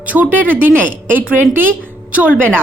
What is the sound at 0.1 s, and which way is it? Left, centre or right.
A woman's voice, right.